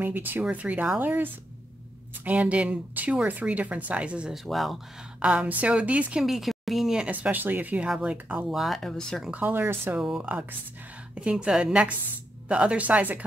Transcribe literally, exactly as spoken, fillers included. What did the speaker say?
maybe two or three dollars, and in two or three different sizes as well. Um, so these can be convenient, especially if you have like a lot of a certain color. So uh, I think the next, the other size it